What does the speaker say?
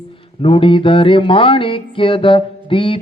ನುಡಿದರೆ ಮಾಣಿಕ್ಯದ ದೀಪ.